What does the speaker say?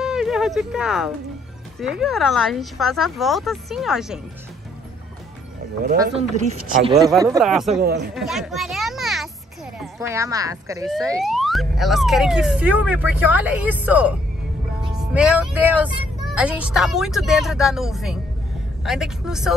Que radical. Segura lá, a gente faz a volta assim, ó, gente. Agora faz um drift. Agora vai no braço agora. E agora é a máscara. Põe a máscara, isso aí. Elas querem que filme, porque olha isso. Meu Deus, a gente tá muito dentro da nuvem. Ainda que no seu